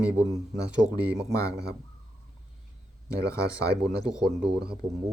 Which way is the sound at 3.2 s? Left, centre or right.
Centre.